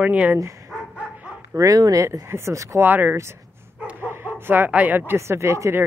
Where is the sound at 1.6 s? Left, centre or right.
Right.